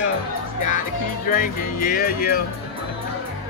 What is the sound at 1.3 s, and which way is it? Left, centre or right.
Speech, left.